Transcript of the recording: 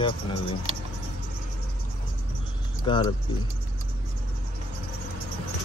Definitely. Gotta be.